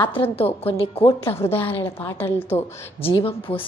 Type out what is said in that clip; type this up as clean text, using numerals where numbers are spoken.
గాత్రంతో కొన్ని కోట్ల హృదయాల పాటలతో జీవం పోసి.